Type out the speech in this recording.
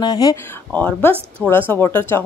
है और बस थोड़ा सा वाटर चाहो।